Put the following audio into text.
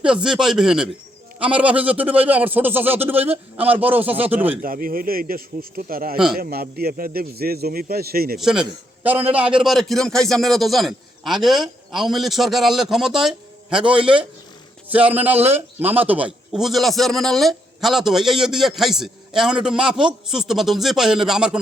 যে পাইবে হে নেবে। আমার বাপে যতটুকু পাইবে, আমার ছোট চাচা এতটুকু পাইবে, আমার বড় চাচা এতটুকু পাইবে। দাবি হইলো এইটা সুষ্ঠু, তারা আসে মাপ দিয়ে আপনার দেখ, যে জমি পায় সেই নেবে। সে নেবে। কারণ এটা আগের বারে কিরম খাইছে আপনারা তো জানেন। আগে আওয়ামী লীগ সরকার আনলে ক্ষমতায়, হ্যাঁ হইলে চেয়ারম্যান আনলে মামাতো ভাই, উপজেলা চেয়ারম্যান আনলে খালাতো ভাই, এই দিয়ে খাইছে। এখন একটু মাপ হোক, সুস্থ মতন যে পাই নেবে, আমার কোনো।